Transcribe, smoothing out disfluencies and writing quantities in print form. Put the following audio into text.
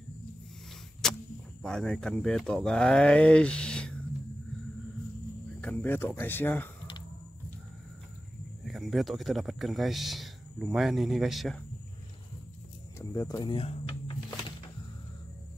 Rupanya ikan betok guys. Ikan betok guys ya. Ikan betok kita dapatkan guys. Lumayan ini guys ya. Ikan betok ini ya.